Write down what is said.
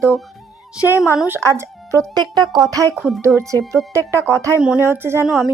সেই মানুষ আজ প্রত্যেকটা কথায় খুঁত ধরছে, প্রত্যেকটা কথায় মনে হচ্ছে যেন আমি।